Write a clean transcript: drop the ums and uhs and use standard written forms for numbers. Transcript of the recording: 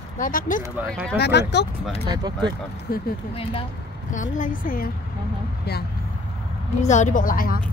Bye bác Đức. Bye bye bác Cúc. Bye bác Cúc. Quen đâu? Rắn lấy xe. Dạ. Bây giờ đi bộ lại hả?